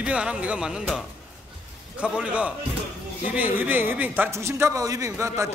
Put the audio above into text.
위빙 안 하면 네가 맞는다. 캅 올리가. 위빙, 위빙, 위빙. 다리 중심 잡아, 위빙.